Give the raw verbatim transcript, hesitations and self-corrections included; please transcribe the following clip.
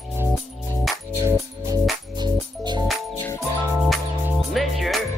Nature.